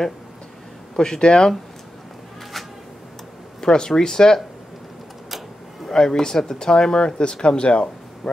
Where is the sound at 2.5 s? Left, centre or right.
Centre.